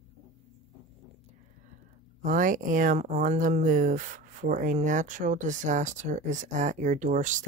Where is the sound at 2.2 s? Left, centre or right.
Right.